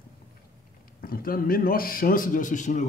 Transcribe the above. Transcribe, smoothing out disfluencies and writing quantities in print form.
Não tem a menor chance de eu assistir um negócio.